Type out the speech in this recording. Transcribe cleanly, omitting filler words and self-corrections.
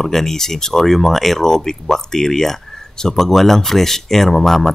Organisms or yung mga aerobic bacteria. So pag walang fresh air, mamamatay.